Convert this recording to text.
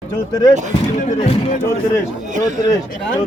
34, 34, 34, 34।